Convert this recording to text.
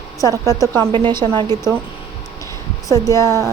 ಸಖತ್ತು ಕಾಂಬಿನೇಷನ್ ಆಗಿತ್ತು. ಸದ್ಯ.